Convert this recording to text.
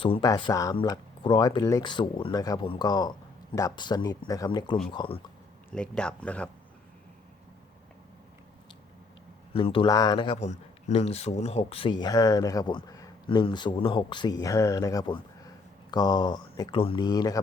083 หลักร้อยเป็นเลข0นะครับผมก็ดับสนิทนะครับในกลุ่มของ เลขดับนะครับ 1 ตุลานะครับผม10645นะครับผม10645นะครับผม ก็ในกลุ่มนี้นะครับ